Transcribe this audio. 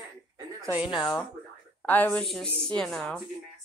So, you know, I was just, you know.